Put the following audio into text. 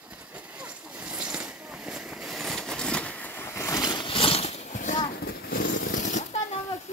За. Одоо намайг.